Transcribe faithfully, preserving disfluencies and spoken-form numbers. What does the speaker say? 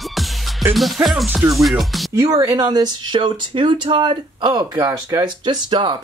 In the hamster wheel. You are in on this show too, Todd? Oh gosh, guys, just stop.